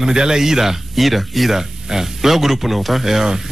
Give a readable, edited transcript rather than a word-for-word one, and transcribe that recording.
O nome dela é Ira. Ira. Ira, é. Não é o grupo não, tá? É a...